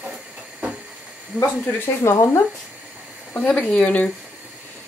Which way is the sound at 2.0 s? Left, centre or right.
Left.